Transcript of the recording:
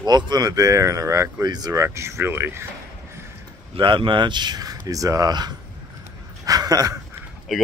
Lachlan Adair and Irakli Zirakashvili. That match is I